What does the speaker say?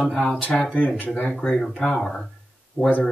Somehow tap into that greater power, whether